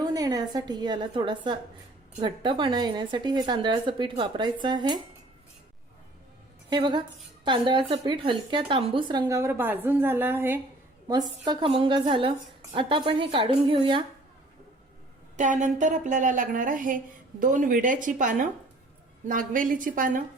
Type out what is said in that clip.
येण्यासाठी, याला थोडासा घट्टपणा येण्यासाठी हे तांदळाचं पीठ वापरायचं आहे. हे बघा, तांदळाचं पीठ हलक्या तांबूस रंगावर भाजून झालं आहे, मस्त खमंग झालं. आता आपण हे काढून घेऊया. त्यानंतर आपल्याला लागणार आहे 2 विड्याची पानं, नागवेलीची पानं.